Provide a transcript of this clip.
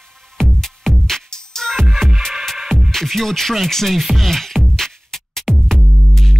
If your tracks ain't fat,